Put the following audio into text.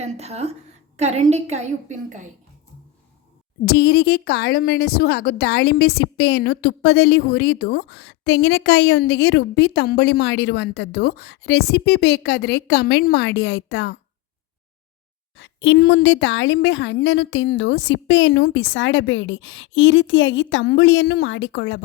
ಅಂತಹ ಕರಂಡೆಕಾಯಿ ಉಪ್ಪಿನಕಾಯಿ. ಜೀರಿಗೆ, ಕಾಳುಮೆಣಸು ಹಾಗೂ ದಾಳಿಂಬೆ ಸಿಪ್ಪೆಯನ್ನು ತುಪ್ಪದಲ್ಲಿ ಹುರಿದು ತೆಂಗಿನಕಾಯಿಯೊಂದಿಗೆ ರುಬ್ಬಿ ತಂಬುಳಿ ಮಾಡಿರುವಂಥದ್ದು. ರೆಸಿಪಿ ಬೇಕಾದರೆ ಕಮೆಂಟ್ ಮಾಡಿ ಆಯಿತಾ. ಇನ್ನು ಮುಂದೆ ದಾಳಿಂಬೆ ಹಣ್ಣನ್ನು ತಿಂದು ಸಿಪ್ಪೆಯನ್ನು ಬಿಸಾಡಬೇಡಿ. ಈ ರೀತಿಯಾಗಿ ತಂಬುಳಿಯನ್ನು ಮಾಡಿಕೊಳ್ಳಬಹುದು.